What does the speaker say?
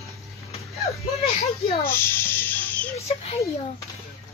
مامي حية، مامي سب حية.